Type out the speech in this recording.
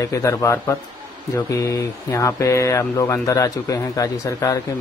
के दरबार पर, जो कि यहाँ पे हम लोग अंदर आ चुके हैं काजी सरकार के।